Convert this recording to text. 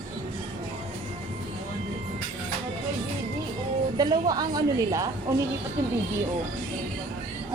At may BDO. Dalawa ang ano nila, o nilipat yung BDO.